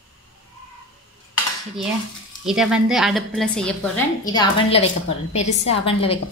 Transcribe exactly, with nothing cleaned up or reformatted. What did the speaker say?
சரியா? இதை வந்து அடுப்பில் செய்ய போகிறேன். இதை அவனில் வைக்க போகிறேன். பெருசாக அவனில் வைக்க.